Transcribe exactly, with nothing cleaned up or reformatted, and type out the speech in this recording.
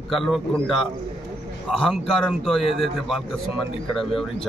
కలవకుండా అహంకారంతో ఏదైతే బాల్క సుమన్ ఇక్కడ వ్యవహరించారు.